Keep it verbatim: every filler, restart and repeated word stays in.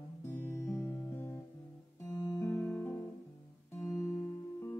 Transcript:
(no speech)